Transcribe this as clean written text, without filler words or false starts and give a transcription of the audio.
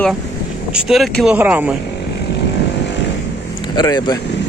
4 кілограми риби.